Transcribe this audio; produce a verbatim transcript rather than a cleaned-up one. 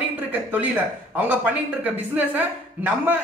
பண்ணிட்டு இருக்க தொழிலை, அவங்க பண்ணிட்டு இருக்க பிசினஸ நம்ம.